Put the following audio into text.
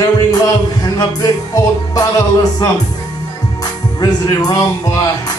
Sharing love and a big old bottle of some Grizzly rum, boy.